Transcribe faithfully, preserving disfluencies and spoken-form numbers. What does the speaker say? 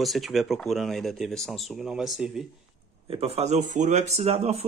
Você estiver procurando aí da T V Samsung, não vai servir. E para fazer o furo vai precisar de uma